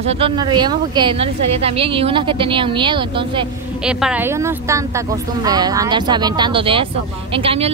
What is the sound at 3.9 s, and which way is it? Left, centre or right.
Speech, centre.